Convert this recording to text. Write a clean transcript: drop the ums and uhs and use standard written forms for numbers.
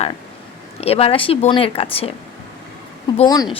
এবার আসি বোনের কাছে। বোন।